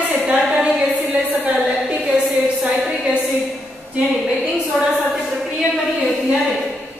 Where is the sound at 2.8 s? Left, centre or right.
Centre.